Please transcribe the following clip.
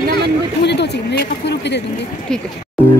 मुझे दो चाहिए, मैं आपको रुपये दे दूंगी। ठीक है।